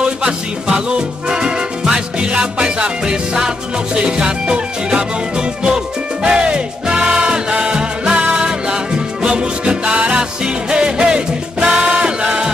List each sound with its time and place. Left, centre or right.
0.7 s music: right
6.2 s music: right